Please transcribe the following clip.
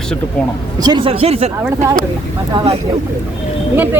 പോണം. ശരി സാർ, ശരി സാർ. അവിടെ സാർ മഹാഭാഗ്യം. ഇങ്ങനത്തെ.